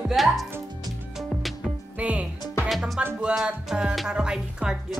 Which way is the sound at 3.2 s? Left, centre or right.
Centre.